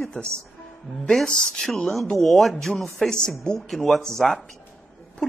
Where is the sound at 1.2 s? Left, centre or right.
Centre.